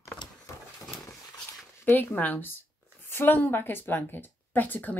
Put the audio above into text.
Big Mouse flung back his blanket. Better come.